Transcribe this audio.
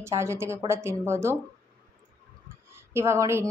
ಚಹಾ ಜೊತೆಗೆ ಕೂಡ ತಿನ್ಬೋದು. ಇವಾಗ ನೋಡಿ.